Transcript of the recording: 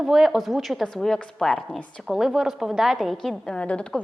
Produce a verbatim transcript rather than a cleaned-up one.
Ви озвучуєте свою експертність, коли ви розповідаєте, які додаткові